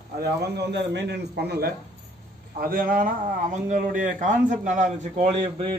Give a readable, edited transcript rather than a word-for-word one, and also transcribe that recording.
அது அவங்க வந்து அதை மெயின்டெனன்ஸ் பண்ணலை. அது என்னன்னா அவங்களுடைய கான்செப்ட் நல்லா இருந்துச்சு. கோழி எப்படி.